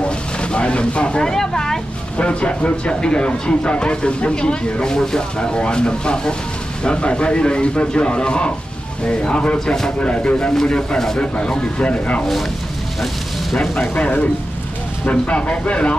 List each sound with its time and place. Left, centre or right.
0.0 s a sound: left
1.2 s speech: centre
2.1 s speech: left
10.5 s speech: centre; by 12.3 s left
13.9 s speech: left